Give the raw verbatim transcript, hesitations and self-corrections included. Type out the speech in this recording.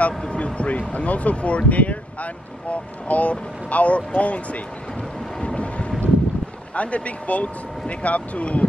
Have to feel free, and also for their and our, our own sake. And the big boats, they have to.